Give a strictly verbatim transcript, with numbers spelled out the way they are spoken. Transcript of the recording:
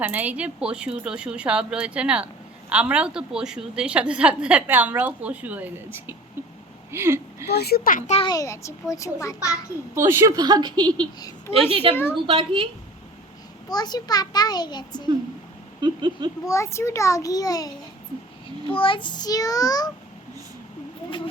এই যে পশু টশু সব রয়েছে না, আমরাও তো পশুদের সাথে থাকতে থাকতে আমরাও পশু হয়ে গেছি। পশু পাতা হয়ে গেছে, পশু পাতা। পশু পাখি, এই যে এটা বুবু পাখি। পশু পাতা হয়ে গেছে, পশু ডগি হয়ে গেছে, পশু।